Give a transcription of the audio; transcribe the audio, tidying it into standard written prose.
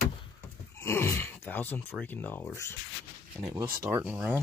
1,000 freaking dollars. And it will start and run.